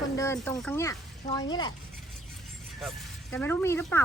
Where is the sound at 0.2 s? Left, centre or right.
Centre.